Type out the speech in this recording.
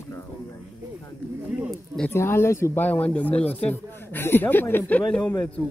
The thing, unless you buy one, the more yourself. That why they provide helmet too.